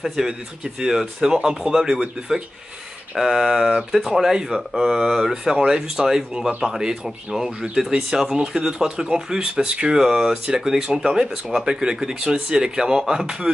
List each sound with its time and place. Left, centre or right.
0.0 s speech: centre